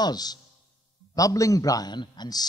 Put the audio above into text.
Was Bubbling Brian and.